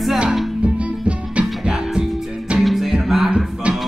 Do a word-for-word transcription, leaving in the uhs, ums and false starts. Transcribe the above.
I got two turntables and a microphone.